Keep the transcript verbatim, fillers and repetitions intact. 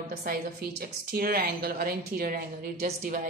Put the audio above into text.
The size of each exterior angle or interior angle. You just divide.